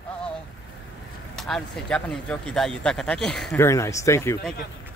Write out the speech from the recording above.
Oh, I would say Japanese jockey that Yutaka Take. Very nice. Thank you. Thank you.